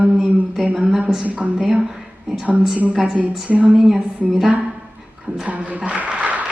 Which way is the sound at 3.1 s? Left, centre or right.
Right.